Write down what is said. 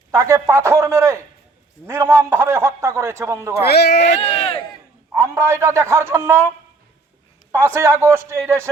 তাকে পাথর মেরে নির্মমভাবে হত্যা করেছে। বন্ধুগণ, আমরা এটা দেখার জন্য 5ই আগস্ট এই দেশে।